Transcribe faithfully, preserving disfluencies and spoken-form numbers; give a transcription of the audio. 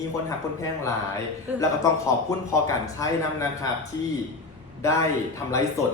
มีคนหักคนแพงหลาย แล้วก็ต้องขอบคุณพอกันใช้นำนะครับที่ได้ทำไลฟ์สด